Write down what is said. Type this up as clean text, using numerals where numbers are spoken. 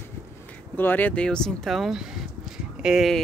Glória a Deus. Então,